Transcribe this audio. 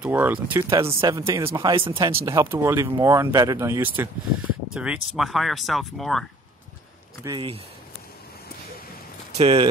The world. In 2017 is my highest intention to help the world even more and better than I used to, to reach my higher self more, to